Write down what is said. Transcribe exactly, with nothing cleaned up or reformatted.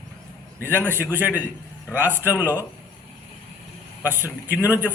నిజంగా సిగ్గుచేటిది. రాష్ట్రంలో ఫస్ట్ కింది నుంచి.